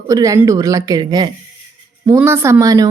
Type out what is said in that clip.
ഒരു 2 ഉരുളക്കിഴങ്ങ്. മൂന്നാം സമ്മാനം.